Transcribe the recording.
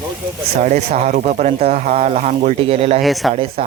6.5 रुपयापर्यंत हा लहान गोल्टी गेलेला आहे, 6.5.